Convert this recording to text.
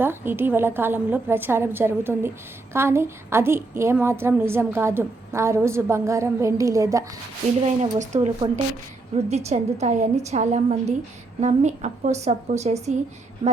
ఇటీవల కాలంలో ప్రచారం జరుగుతుంది. కానీ అది ఏమాత్రం నిజం కాదు. ఆ రోజు బంగారం, వెండి లేదా విలువైన వస్తువులు కొంటే వృద్ధి చెందుతాయని చాలామంది నమ్మి అప్పో సప్పో చేసి.